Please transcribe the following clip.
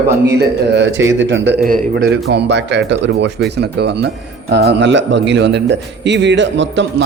ഭംഗിയിൽ ചെയ്തിട്ടുണ്ട്. ഇവിടെ ഒരു കോമ്പാക്റ്റായിട്ട് ഒരു വാഷ് ബേസിനൊക്കെ വന്ന് നല്ല ഭംഗിയിൽ വന്നിട്ടുണ്ട്. ഈ വീട് മൊത്തം